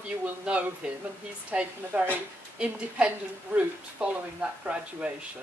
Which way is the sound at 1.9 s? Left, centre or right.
Right.